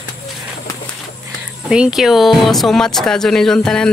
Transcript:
Thank you so much ka Johnny John tanan.